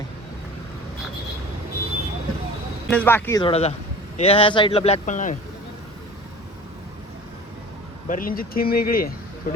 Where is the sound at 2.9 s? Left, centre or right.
Centre; by 5.3 s left.